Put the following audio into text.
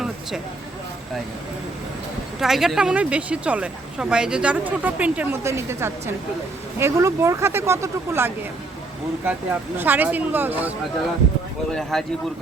হচ্ছে। টাইগারটা মনে হয় বেশি চলে সবাই, যে যারা ছোট প্রিন্টের মধ্যে নিতে চাচ্ছেন। এগুলো বোরখাতে কতটুকু লাগে? বোরকাতে আপনার 3.5 গজ। আর যারা হাজি বোরকা।